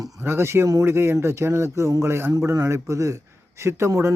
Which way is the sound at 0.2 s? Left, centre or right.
Right.